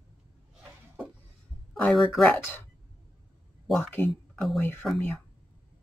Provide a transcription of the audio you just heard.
I regret walking away from you.